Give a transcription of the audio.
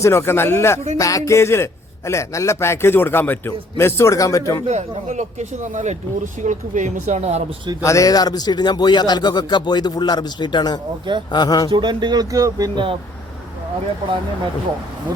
ിനൊക്കെ നല്ല പാക്കേജിൽ അല്ലെ, നല്ല പാക്കേജ് കൊടുക്കാൻ പറ്റും, മെസ്സ് കൊടുക്കാൻ പറ്റും. നമ്മുടെ ലൊക്കേഷൻ പറഞ്ഞാലേ ടൂറിസ്റ്റുകൾക്ക് ഫേമസ് ആണ് അറബ് സ്ട്രീറ്റ്. അതേത് അറബി സ്ട്രീറ്റ് ഞാൻ പോയി, ആ തലക്കൊക്കെ പോയി, ഇത് ഫുൾ അറബി സ്ട്രീറ്റ് ആണ്. ഓക്കെ, സ്റ്റുഡന്റുകൾക്ക് പിന്നെ അറിയപ്പെടാൻ മെട്രോ.